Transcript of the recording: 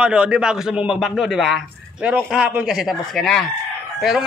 Ano, di ba gusto mong magmakdo, di ba? Pero kahapon kasi tapos ka na. Pero